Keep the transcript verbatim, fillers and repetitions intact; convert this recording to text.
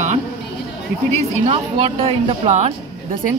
If it is enough water in the plant, the